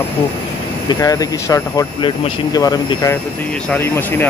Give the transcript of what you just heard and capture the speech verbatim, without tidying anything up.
आपको दिखाया था कि shirt hot plate machine के बारे में दिखाया था, तो ये सारी मशीनें।